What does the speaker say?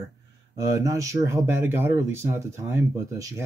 Not sure how bad it got her, at least not at the time, but she had.